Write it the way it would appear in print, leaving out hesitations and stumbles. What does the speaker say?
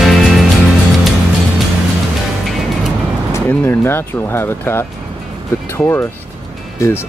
In their natural habitat, the tourist is